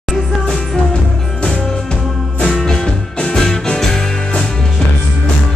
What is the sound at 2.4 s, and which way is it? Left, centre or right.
Music, centre.